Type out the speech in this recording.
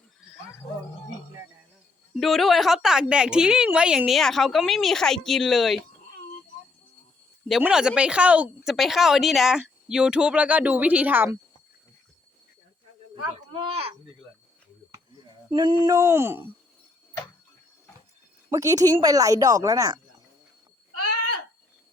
ดูด้วยเขาตากแดดทิ้งไว้อย่างนี้เขาก็ไม่มีใครกินเลย เดี๋ยวเมื่อเราจะไปเข้าไอ้นี่นะ YouTube แล้วก็ดูวิธีทำ นุ่มๆ เมื่อกี้ทิ้งไปหลายดอกแล้วน่ะ